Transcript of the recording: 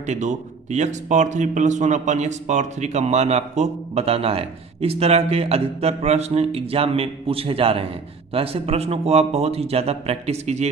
2, तो x power 3 plus 1 upon x power 3 का मान आपको बताना है। इस तरह के अधिकतर प्रश्न एग्जाम में पूछे जा रहे हैं, तो ऐसे प्रश्नों को आप बहुत ही ज़्यादा प्रैक्टिस कीजिए।